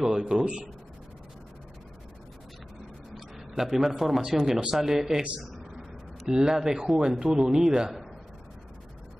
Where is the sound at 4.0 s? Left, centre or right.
Centre.